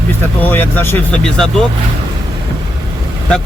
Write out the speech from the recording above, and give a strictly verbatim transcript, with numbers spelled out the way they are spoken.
Після того, як зашив собі задок.